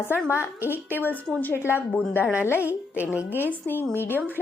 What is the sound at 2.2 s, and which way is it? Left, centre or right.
Speech, right.